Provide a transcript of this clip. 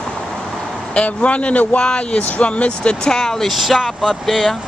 And running the wires from Mr. Talley's shop up there.